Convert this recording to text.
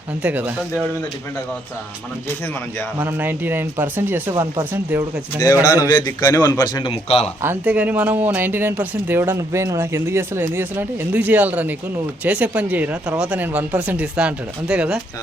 అంతే కదా. మొత్తం దేవుడి మీద డిపెండ్ కావచ్చా? మనం చేసేది మనం చేయాలి. మనం 99% చేస్తే 1% దేవుడు ఖచ్చితంగా. దేవుడా నువ్వే దిక్కని 1% ముక్కాల. అంతేగాని మనము 99% దేవుడా నువ్వే, నువ్వు నాకు ఎందుకు చేస్తావు, ఎందుకు చేస్తావు అంటే, ఎందుకు చేయాలరా నీకు, నువ్వు చేసే పని చేయరా, తర్వాత నేను 1% ఇస్తా అంటాడు. అంతే కదా.